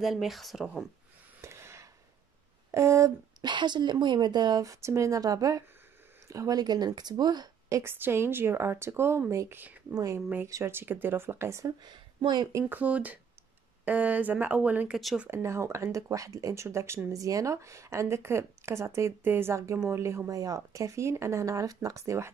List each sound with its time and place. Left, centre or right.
0.0 s speech: centre
1.4 s a sound: right
2.7 s speech: right
3.3 s a woman's voice: right
7.7 s speech: right
9.6 s speech: right
9.9 s speech: right
10.5 s speech: right
11.6 s speech: right
12.6 s speech: centre
15.2 s speech: right